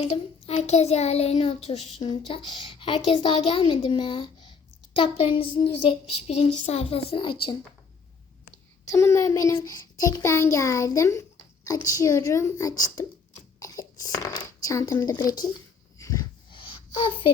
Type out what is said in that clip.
Geldim. Herkes yerlerine otursun lütfen. Herkes daha gelmedi mi? Kitaplarınızın 171. sayfasını açın. Tamam öğretmenim. Tek ben geldim. Açıyorum. Açtım. Evet. Çantamı da bırakayım. Aferin.